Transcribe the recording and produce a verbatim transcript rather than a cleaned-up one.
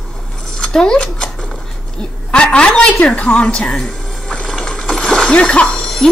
Don't. I, I like your content. Your con. You.